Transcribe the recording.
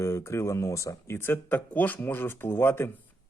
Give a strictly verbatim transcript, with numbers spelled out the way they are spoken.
крила носа. І це також може впливати.